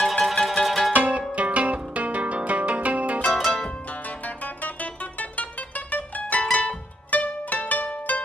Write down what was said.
(no speech)